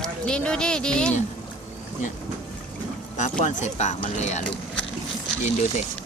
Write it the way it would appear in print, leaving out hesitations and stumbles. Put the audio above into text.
ดินดูดิดิน เนี่ย ป้าป้อนใส่ปากมันเลยอ่ะลูก ดินดูสิ